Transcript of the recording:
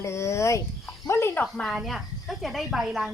เลย เมื่อรินออกมาเนี่ยก็จะได้ใบราง